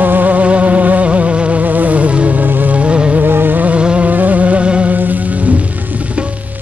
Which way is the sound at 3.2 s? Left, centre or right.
Right.